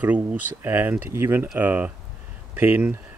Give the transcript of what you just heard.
Screws and even a pin.